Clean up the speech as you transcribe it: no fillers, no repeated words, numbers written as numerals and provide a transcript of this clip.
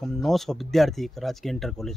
900 विद्यार्थी राजकीय inter college.